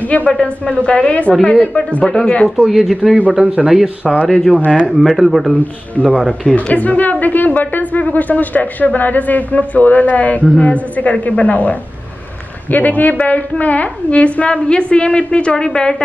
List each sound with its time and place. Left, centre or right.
0.3 s a woman's voice: centre
1.4 s speech: centre
1.8 s a woman's voice: left
2.0 s speech: centre
2.4 s speech: centre
3.2 s speech: right
4.9 s speech: centre
6.0 s a woman's voice: left
12.7 s a woman's voice: left; by 16.0 s centre